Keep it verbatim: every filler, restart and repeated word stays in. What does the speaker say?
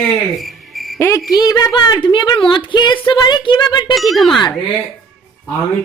এ কি ব্যাপার, তুমি আবার মদ খেয়ে এসছো বাড়ি? কি ব্যাপারটা কি তোমার? আরে আমি।